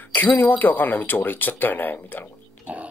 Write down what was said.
急にわけわかんない道俺行っちゃったよね、みたいなこと。